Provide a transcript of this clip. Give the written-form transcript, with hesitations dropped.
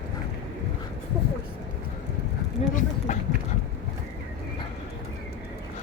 Успокойся. Не роби фігню.